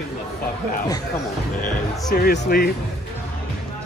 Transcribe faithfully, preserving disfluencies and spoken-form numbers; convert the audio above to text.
The fuck out. Come on, man. Seriously?